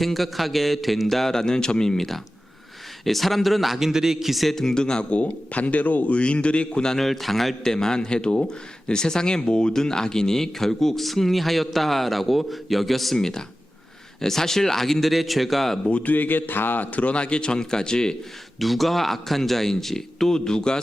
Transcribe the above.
생각하게 된다라는 점입니다. 사람들은 악인들이 기세등등하고 반대로 의인들이 고난을 당할 때만 해도 세상의 모든 악인이 결국 승리하였다라고 여겼습니다. 사실 악인들의 죄가 모두에게 다 드러나기 전까지 누가 악한 자인지 또 누가